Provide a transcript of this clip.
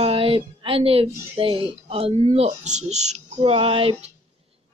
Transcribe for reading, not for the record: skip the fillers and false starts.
And if they are not subscribed,